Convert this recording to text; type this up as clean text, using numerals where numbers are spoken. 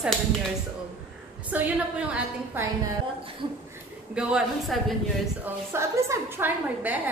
7 years old. So, yun na po yung ating final gawa ng 7 years old. So, at least I've tried my best.